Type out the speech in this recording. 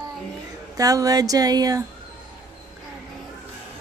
ತವ ಜಯ.